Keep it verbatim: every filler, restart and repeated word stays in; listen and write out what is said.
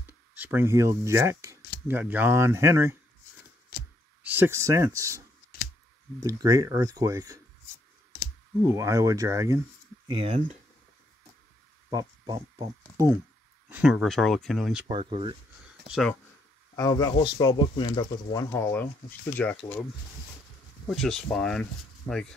Spring-Heeled Jack. We got John Henry. Sixth Sense. The Great Earthquake. Ooh, Iowa Dragon. And bump, bump, bump, boom. Reverse Holo Kindling Sparkler. So out of that whole spell book, we end up with one holo, which is the Jackalope, which is fine. Like,